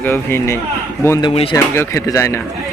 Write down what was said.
কেউ ভিড় নেই, বন্ধু মুড়ি সেরকম কেউ খেতে চায় না।